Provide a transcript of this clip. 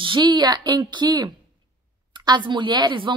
Dia em que as mulheres vão